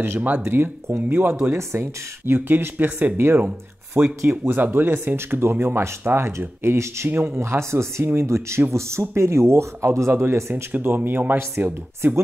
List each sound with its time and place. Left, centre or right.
0.5 s speech: right
1.0 s speech: right
1.5 s speech: right
3.2 s speech: right
7.1 s speech: right
7.3 s speech: right
10.5 s speech: right